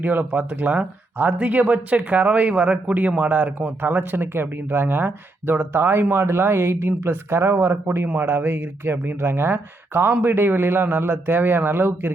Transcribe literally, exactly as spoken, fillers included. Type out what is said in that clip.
வீடியோவில் பார்த்துக்கலாம். அதிகபட்ச கறவை வரக்கூடிய மாடாக இருக்கும் தலைச்சனுக்கு அப்படின்றாங்க. இதோட தாய் மாடுலாம் எயிட்டீன் ப்ளஸ் கறவை வரக்கூடிய மாடாகவே இருக்குது அப்படின்றாங்க. காம்பு இடைவெளியெலாம் நல்ல தேவையான அளவுக்கு.